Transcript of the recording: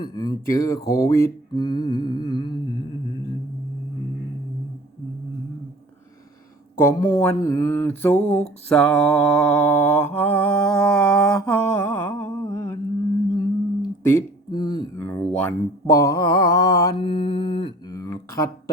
เจื้อโควิด ก็ม่วนสุขสันต์ ติดหวันปานขัด